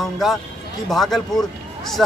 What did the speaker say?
चाहूँगा कि भागलपुर।